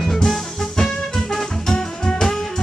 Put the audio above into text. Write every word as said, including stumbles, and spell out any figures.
(no speech)